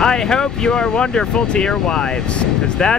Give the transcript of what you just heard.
I hope you are wonderful to your wives, because that